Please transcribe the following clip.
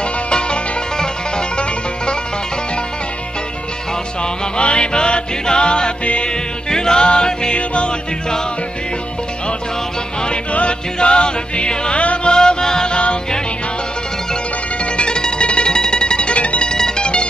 Lost all my money but a $2 bill, $2 bill, boy, $2 bill. Lost all my money but a $2 bill. I'm on my long journey home.